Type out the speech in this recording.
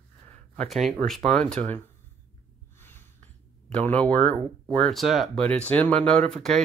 I can't respond to him. Don't know where it's at, but it's in my notification.